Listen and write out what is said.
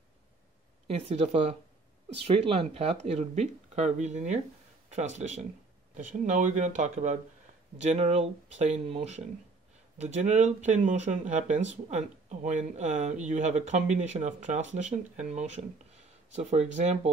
Instead of a straight line path, it would be curvilinear translation. Now we're going to talk about general plane motion. The general plane motion happens when you have a combination of translation and motion. So for example,